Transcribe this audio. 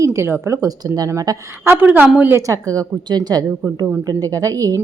ఇంటి లోపలికి వస్తుందన్నమాట. అప్పుడు అమూల్య చక్కగా కూర్చొని చదువుకుంటూ ఉంటుంది కదా.